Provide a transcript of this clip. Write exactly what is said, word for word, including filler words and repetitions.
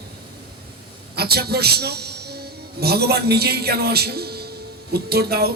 আচ্ছা প্রশ্ন, ভগবান নিজেই কেন আসেন? উত্তর দাও।